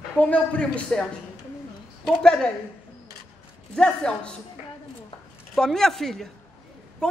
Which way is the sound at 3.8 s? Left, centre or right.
Centre.